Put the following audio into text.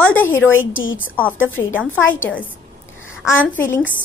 The heroic deeds of the freedom fighters. I am feeling